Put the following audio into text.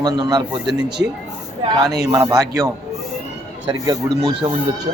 మంది ఉన్నారు పొద్దున్నుంచి, కానీ మన భాగ్యం సరిగ్గా గుడి మూసే ముందు వచ్చాం.